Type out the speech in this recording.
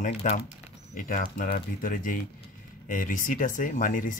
অনেক দাম। এটা আপনারা ভিতরে যেই রিসিট আছে, মানি রিসিট।